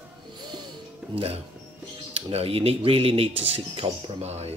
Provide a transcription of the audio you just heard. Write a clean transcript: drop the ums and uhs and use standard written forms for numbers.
No, you really need to seek compromise.